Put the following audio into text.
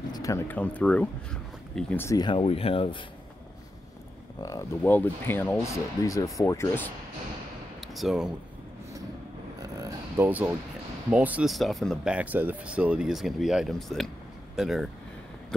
To kind of come through. You can see how we have the welded panels. These are Fortress. So those will, most of the stuff in the backside of the facility is going to be items that are